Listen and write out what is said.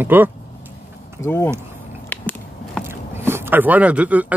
Okay. So. Ey, Freunde, das ist